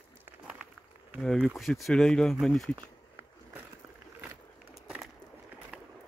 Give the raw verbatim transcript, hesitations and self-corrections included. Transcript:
Euh, le coucher de soleil là, magnifique.